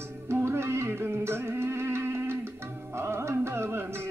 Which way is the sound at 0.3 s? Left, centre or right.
Right.